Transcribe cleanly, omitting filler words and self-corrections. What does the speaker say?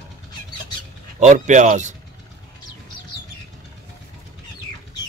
और प्याज।